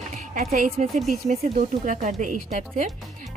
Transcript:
अच्छा, इसमें से बीच में से दो टुकड़ा कर दे इस टाइप से।